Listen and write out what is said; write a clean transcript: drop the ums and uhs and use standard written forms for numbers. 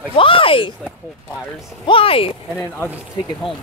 Like, Why? Like whole platters. Why? And then I'll just take it home.